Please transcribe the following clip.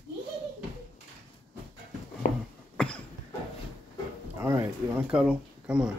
All right, you want to cuddle? Come on.